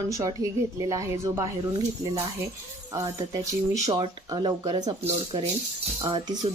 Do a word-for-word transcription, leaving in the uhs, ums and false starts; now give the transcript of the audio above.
शॉर्टही घेतलेला आहे, जो बाहेरून घेतलेला आहे, तर त्याची मी शॉर्ट लवकरच अपलोड करेन. ती सुद्धा.